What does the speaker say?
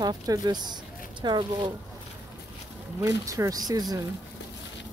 After this terrible winter season.